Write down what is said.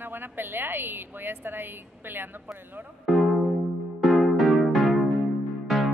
Una buena pelea y voy a estar ahí peleando por el oro.